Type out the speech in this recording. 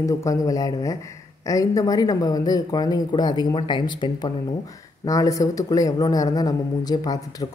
வந்து உட்காந்து விளையாடுவேன். இந்த மாதிரி நம்ம வந்து குழந்தைங்க கூட அதிகமாக டைம் ஸ்பெண்ட் பண்ணணும். 4 செவுத்துக்குள்ளே எவ்வளோ நேரம் தான் நம்ம மூஞ்சியே பார்த்துட்ருக்கோம்.